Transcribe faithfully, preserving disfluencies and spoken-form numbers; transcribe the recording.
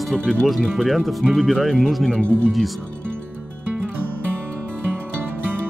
Предложенных вариантов мы выбираем нужный нам Google Диск.